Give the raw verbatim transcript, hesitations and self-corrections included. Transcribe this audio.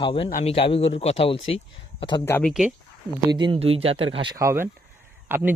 খাওয়াবেন। আমি গাভী গরুর কথা বলছি, অর্থাৎ গাভীকে দুই দিন দুই জাতের ঘাস খাওয়াবেন আপনি।